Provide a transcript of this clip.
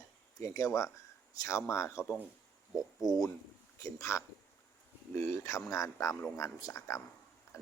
เพียงแค่ว่าเช้ามาเขาต้องโบกปูน เข็นผัก หรือทำงานตามโรงงานอุตสาหกรรม